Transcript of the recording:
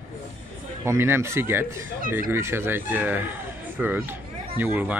Ami nem sziget, végül is ez egy föld, nyúlvány.